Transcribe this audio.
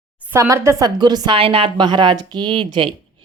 Samarth Sadguru Sainath Maharaj key Jai.